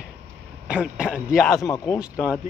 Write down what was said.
De asma constante.